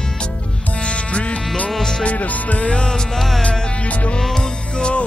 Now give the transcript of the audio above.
Street laws say to stay alive, you don't go.